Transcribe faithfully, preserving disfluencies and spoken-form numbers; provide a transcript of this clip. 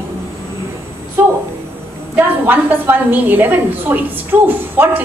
So does one plus one mean eleven? So it's true for